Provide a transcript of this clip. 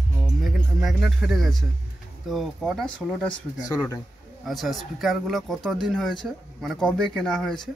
ও, magnet ফেটে গেছে। তো কটা? 16টা স্পিকার? 16টাই। আচ্ছা, স্পিকারগুলো কতদিন হয়েছে, মানে কবে কেনা হয়েছে?